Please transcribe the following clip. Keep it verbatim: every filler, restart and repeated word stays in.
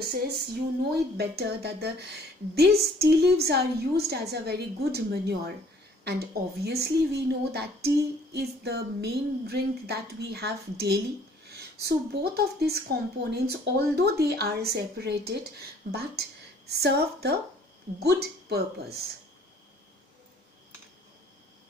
Process, you know it better that the these tea leaves are used as a very good manure, and obviously we know that tea is the main drink that we have daily. So both of these components, although they are separated, but serve the good purpose.